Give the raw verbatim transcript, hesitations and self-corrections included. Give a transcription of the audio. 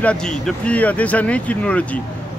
L'a dit, depuis des années qu'il nous le dit.